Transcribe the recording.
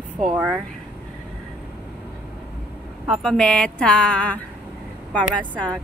For Papa Meta para sa